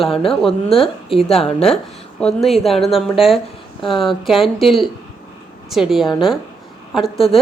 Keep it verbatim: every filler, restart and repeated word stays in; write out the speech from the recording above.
ഒന്ന് ഇതാണ് ഒന്ന് ഇതാണ് നമ്മുടെ കാൻഡിൽ ചെടിയാണ്. അടുത്തത്.